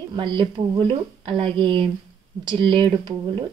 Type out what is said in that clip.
మల్లె పువ్వులు, అలాగే జిల్లేడు పువ్వులు.